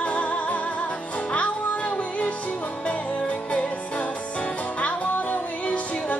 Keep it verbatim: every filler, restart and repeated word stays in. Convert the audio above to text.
I wanna wish you a Merry Christmas. I wanna wish you a